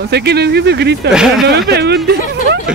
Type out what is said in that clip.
Sé que no es Jesucristo, pero no me preguntes.